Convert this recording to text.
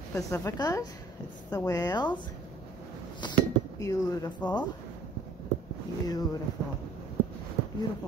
Pacificas. It's the whales. Beautiful. Beautiful. Beautiful.